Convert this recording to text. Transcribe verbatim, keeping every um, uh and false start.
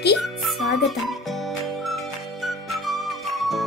స్వాగతం.